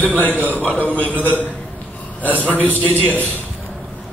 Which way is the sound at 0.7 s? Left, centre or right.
Left.